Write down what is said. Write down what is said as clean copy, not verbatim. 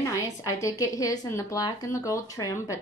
Nice. I did get his in the black and the gold trim, but